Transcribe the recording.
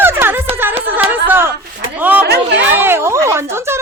잘했어, 잘했어, 잘했어. 어, 보기. 어, 완전 잘했어.